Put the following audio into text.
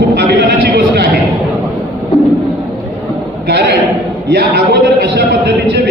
खूप अभिमानाची गोष्ट आहे, कारण या अगोदर अशा पद्धतीचे.